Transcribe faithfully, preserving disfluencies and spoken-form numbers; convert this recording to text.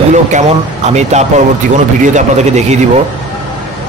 এগুলো কেমন আমি তা পরবর্তী কোনো ভিডিওতে আপনাদেরকে দেখিয়ে দিব।